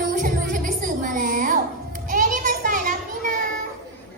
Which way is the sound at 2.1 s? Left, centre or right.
Right.